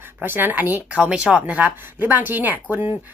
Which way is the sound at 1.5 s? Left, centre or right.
Right.